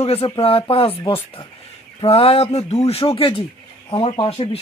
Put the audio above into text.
গেছে প্রায় 5 বস্তা, প্রায় আপনার 200 কেজি। আমার পাশে।